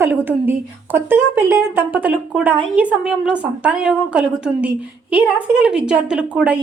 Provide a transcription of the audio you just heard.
కలుగుతుంది. కొత్తగా పెళ్ళైన దంపతులకు కూడా ఈ సమయంలో సంతాన యోగం కలుగుతుంది. ఈ రాశి గల విద్యార్థులకు కూడా.